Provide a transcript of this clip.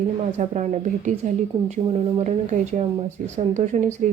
माझा प्राण. भेटी झाली तुमची म्हणून मरण कैचे आम्हासी. संतोषुनी श्री.